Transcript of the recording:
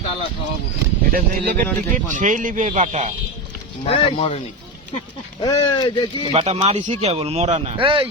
এটা যে লোকের টিকিট সেই লিবে বাটা। বাটা মরেনি। বাটা মারিছি কেবল, মরা না।